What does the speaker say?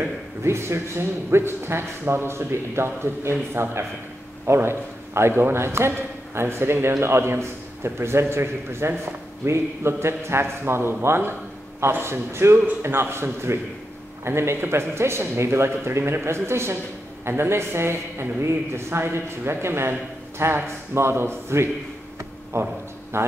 Researching which tax model should be adopted in South Africa. All right, I go and I attend. I'm sitting there in the audience. The presenter, he presents. We looked at tax model 1, option 2, and option 3. And they make a presentation, maybe like a 30-minute presentation. And then they say, and we decided to recommend tax model 3. All right. Now